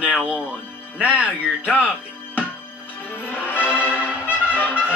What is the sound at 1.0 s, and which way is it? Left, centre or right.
Speech, right.